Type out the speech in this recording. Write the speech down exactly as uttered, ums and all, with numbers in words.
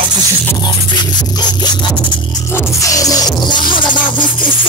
She fuck on the bitch.